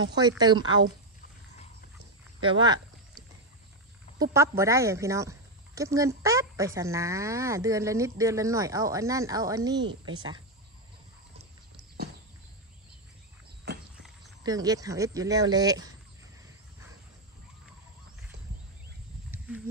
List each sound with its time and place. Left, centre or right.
0.0 s a woman's voice: centre
2.4 s a sound: centre
4.2 s a woman's voice: centre
13.7 s walk: right
14.4 s a woman's voice: centre